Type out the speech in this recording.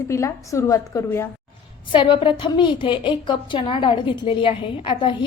रेसिपीला सुरुवात करूया. सर्वप्रथम मी इथे 1 कप चना डाळ घेतलेली आहे. आता ही